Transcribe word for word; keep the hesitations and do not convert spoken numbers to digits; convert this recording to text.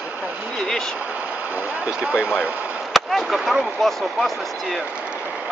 Или резче. Ну, если поймаю. Ко второму классу опасности.